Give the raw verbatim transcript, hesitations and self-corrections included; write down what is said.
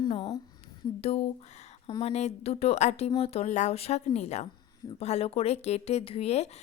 দু মানে দুটো আটি মতন লাউ শাক নিলাম, ভালো করে কেটে ধুয়ে।